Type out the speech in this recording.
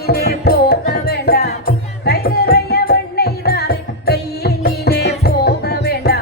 போக வேண்டாம், கை நிறைய வெண்ணெய் தானே கையினிலே போக வேண்டாம்.